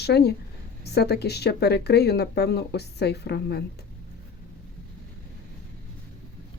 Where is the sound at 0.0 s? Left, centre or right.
Left.